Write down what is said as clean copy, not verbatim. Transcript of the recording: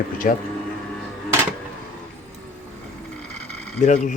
Yapacak. Biraz uzun.